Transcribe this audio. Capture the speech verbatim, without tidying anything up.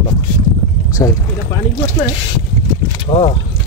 এটা পানির গোশ না? হ্যাঁ।